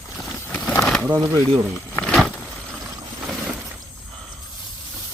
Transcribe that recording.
അവിടെ വന്നപ്പോൾ ഇടി തുടങ്ങി.